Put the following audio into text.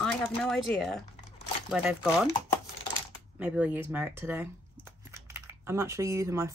I have no idea where they've gone. Maybe we'll use Merit today. I'm actually using my